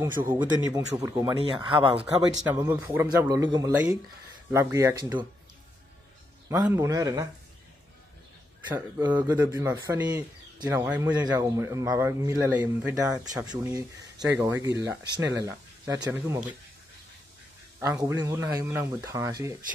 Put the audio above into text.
बंस'खौ, गोदोनि बंस'फोरखौ माने हाबा हुखा बायदिसिना माबा प्रग्राम जाब्ला लोगो मोनलायो, लाब गैया। खिन्थु मा होनबावनो आरोना, गोदो बिमा बिफानि दिनावहाय मोजां जागौमोन, माबा मिलायलायोमोन। ओमफ्राय दा फिसा फिसौनि जायगायावहाय गैला, सिनायलायला, जाथियानो गोमाबाय। आंखौबो लिंहरनो हायोमोन, आंबो थाङासै।